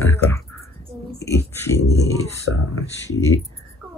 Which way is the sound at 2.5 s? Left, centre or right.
Left.